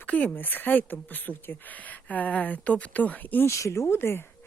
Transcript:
З хейтом, по суті. Тобто інші люди.